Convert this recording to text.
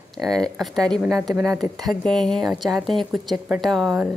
अफ्तारी बनाते बनाते थक गए हैं और चाहते हैं कुछ चटपटा और।